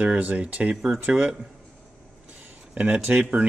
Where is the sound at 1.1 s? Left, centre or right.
Right.